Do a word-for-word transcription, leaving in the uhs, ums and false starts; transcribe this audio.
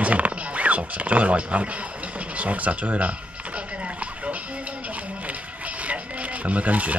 先，索實咗佢內膽，索實咗佢啦。咁啊，跟住咧。